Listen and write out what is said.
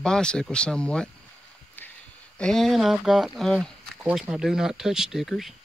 Bicycle somewhat. And I've got, of course, my do not touch stickers.